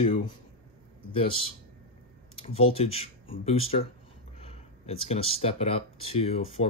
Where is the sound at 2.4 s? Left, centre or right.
Centre.